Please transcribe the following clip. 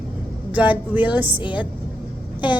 God wills it.